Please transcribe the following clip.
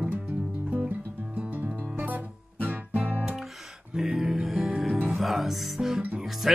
My was nie chcemy.